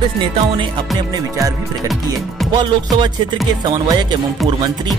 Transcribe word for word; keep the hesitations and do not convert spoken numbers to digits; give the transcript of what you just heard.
कांग्रेस नेताओं ने अपने अपने विचार भी प्रकट किए। भोपाल लोकसभा क्षेत्र के समन्वयक एवं पूर्व मंत्री।